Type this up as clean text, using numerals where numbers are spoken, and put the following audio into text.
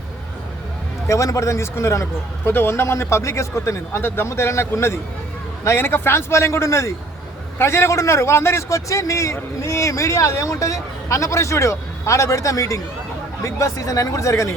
ఎవరిని పడితే తీసుకున్నారు అనుకో, కొద్దిగా 100 మంది పబ్లిక్ వేసుకొస్తా నేను. అంత దమ్ము తెలని నాకు ఉన్నది. నా వెనక ఫ్యాన్స్ ఫాలోయింగ్ కూడా ఉన్నది, ప్రజలు కూడా ఉన్నారు. వాళ్ళందరూ తీసుకొచ్చి నీ మీడియా అదేముంటుంది, అన్నపూర్ణ స్టూడియో ఆడ పెడతా meeting. Big boss season 9 కూడా జరగని.